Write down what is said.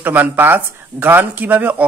মান 5, গান কিভাবে।